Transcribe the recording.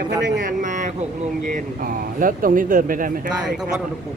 พนักงานมา6 โมงเย็น อ๋อ แล้วตรงนี้เดินไปได้ไหม ได้ต้องวัดอุณหภูมิ